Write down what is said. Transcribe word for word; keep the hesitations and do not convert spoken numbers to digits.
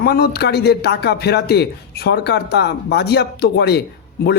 আমানতকারীদের টাকা ফেরাতে সরকার তা বাজেয়াপ্ত করে বলে।